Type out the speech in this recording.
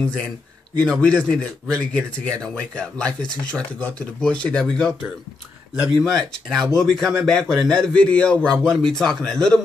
And, you know, we just need to really get it together and wake up. Life is too short to go through the bullshit that we go through. Love you much. And I will be coming back with another video where I'm going to be talking a little